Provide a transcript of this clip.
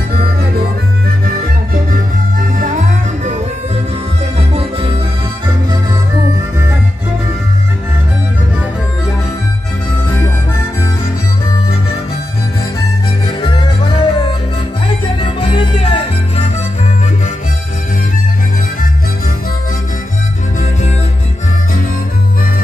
Échale, bonito.